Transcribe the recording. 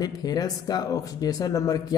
Ferrous का oxidation number क्या।